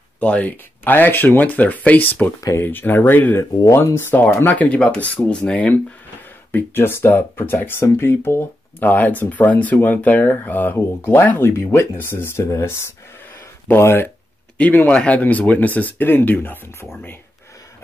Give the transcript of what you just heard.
Like, I actually went to their Facebook page and I rated it 1 star. I'm not going to give out the school's name, just protect some people. I had some friends who went there who will gladly be witnesses to this. But even when I had them as witnesses, it didn't do nothing for me.